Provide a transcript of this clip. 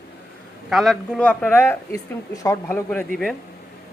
কালারগুলো আপনারা screen shot ভালো করে দিবেন।